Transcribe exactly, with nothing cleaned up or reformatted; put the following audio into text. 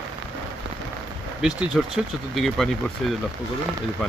বৃষ্টি ঝরছে, চতুর্দিকে পানি পড়ছে, এই যে লক্ষ্য করুন, এই যে পানি।